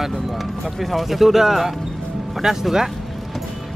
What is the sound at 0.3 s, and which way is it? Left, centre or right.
Speech, centre.